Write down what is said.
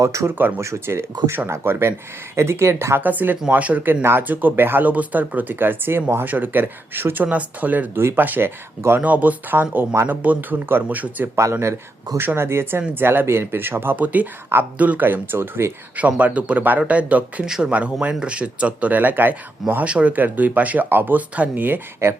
কঠোর কর্মসূচির ঘোষণা করবেন। এদিকে ঢাকা সিলেট মহাসড়কের নাজুক ও বেহাল অবস্থার প্রতিকার চেয়ে মহাসড়কের সূচনাস্থলের দুই পাশে গণ অবস্থান ও মানববন্ধন কর্মসূচি পালনের ঘোষণা দিয়েছেন জেলা বিএনপির সভাপতি আব্দুল কাইয়ুম চৌধুরী। সোমবার দুপুর 12টায় দক্ষিণ সুরমার হুমায়ুন রশিদ চত্বর এলাকায় মহাসড়কের দুই পাশে অবস্থান নিয়ে এক